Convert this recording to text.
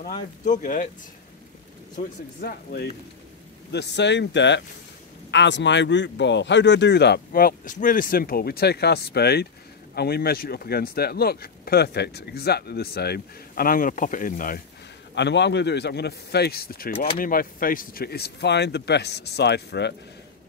And I've dug it so it's exactly the same depth as my root ball. How do I do that? Well, it's really simple. We take our spade and we measure it up against it. Look, perfect, exactly the same. And I'm going to pop it in now. And what I'm going to do is I'm going to face the tree. What I mean by face the tree is find the best side for it.